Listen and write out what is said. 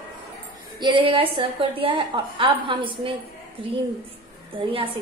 ये देखिएगा सर्व कर दिया है। और अब हम इसमें ग्रीन धनिया से।